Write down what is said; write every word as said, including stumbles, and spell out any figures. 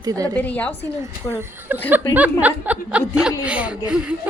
ಅಲ್ಲ, ಬೇರೆ ಯಾವ ಸೀನು ಪ್ರಿಂಟ್ ಮಾಡಕ್ ಬುದ್ಧಿ ಇರ್ಲಿಲ್ವಾ ಅವ್ರಿಗೆ?